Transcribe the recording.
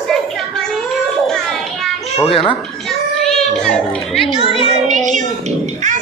हो गया ना? अल्हम्दुलिल्लाह।